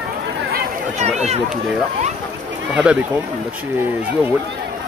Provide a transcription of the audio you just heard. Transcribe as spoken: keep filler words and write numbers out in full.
هانتوما الأجواء كي دايرة، مرحبا بكم، داكشي زويون.